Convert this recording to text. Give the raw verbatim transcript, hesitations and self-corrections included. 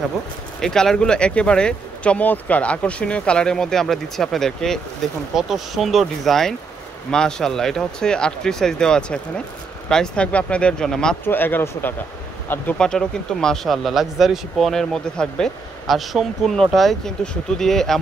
দেখাবো। এই কালারগুলো একেবারে চমৎকার আকর্ষণীয় কালারের মধ্যে আমরা দিচ্ছি আপনাদেরকে। দেখুন কত সুন্দর ডিজাইন, মাশাআল্লাহ। এটা হচ্ছে আটত্রিশ সাইজ দেওয়া আছে এখানে। প্রাইস থাকবে আপনাদের জন্য মাত্র এগারোশো টাকা। আর দোপাটারও কিন্তু মাশাআল্লাহ লাক্সারি শিফনের মধ্যে থাকবে, আর সম্পূর্ণটাই কিন্তু সুতো দিয়ে।